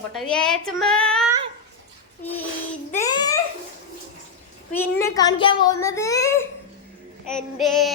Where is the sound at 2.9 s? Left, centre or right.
Centre.